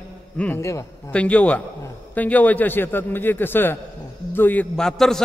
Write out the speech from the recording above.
तंगेवा. तंगेवा. तंगेवाच्या शेतात म्हणजे कसं एक 72.